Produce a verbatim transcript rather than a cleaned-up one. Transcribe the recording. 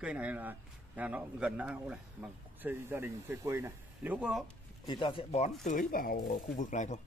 Cây này là nhà nó gần ao này, mà xây gia đình xây quây này, nếu có thì ta sẽ bón tưới vào khu vực này thôi.